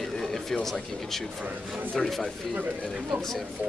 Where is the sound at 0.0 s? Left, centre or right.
Centre.